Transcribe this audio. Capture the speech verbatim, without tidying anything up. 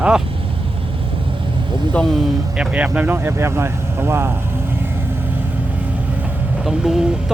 เอา ผมต้องแอบแอบหน่อยน้องแอบแอบหน่อยเพราะว่า ต้องดู